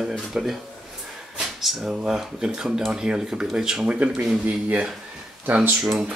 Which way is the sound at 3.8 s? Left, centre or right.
Centre.